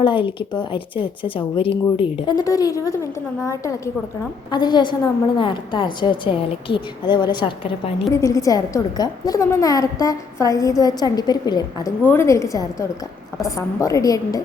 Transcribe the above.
നമ്മൾ അതിലേക്കിപ്പോൾ അരിച്ച് വെച്ച ചവ്വരിയും കൂടി ഇടുക. എന്നിട്ട് ഒരു 20 മിനിറ്റ് നന്നായിട്ട് ഇളക്കി കൊടുക്കണം. അതിനുശേഷം നമ്മൾ നേരത്തെ അരച്ച് വെച്ച ഏലക്കി അതേപോലെ ശർക്കര പാനി കൂടി ഇതിലേക്ക് ചേർത്ത് കൊടുക്കുക. എന്നിട്ട് നമ്മൾ നേരത്തെ ഫ്രൈ ചെയ്ത് വെച്ച അണ്ടിപ്പരിപ്പില്ലേ, അതും കൂടി ഇതിലേക്ക് ചേർത്ത് കൊടുക്കുക. അപ്പോൾ സംഭവം റെഡി ആയിട്ടുണ്ട്.